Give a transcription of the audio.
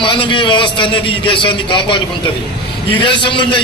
మానవీయ వ్యవస్థ అనేది ఈ దేశాన్ని కాపాడుకుంటుంది. ఈ దేశంలో ఉండే.